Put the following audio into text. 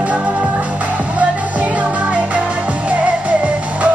私の前から消えて。